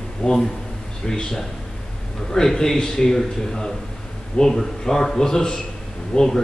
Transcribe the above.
137. We're very pleased here to have Wilbert Clark with us. And Wilbert